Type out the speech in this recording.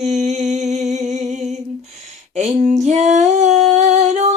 Engel.